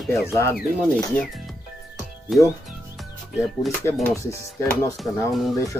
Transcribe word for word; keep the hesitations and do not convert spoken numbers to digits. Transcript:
Pesado, bem maneirinha, viu? E é por isso que é bom, você se inscreve no nosso canal, não deixa.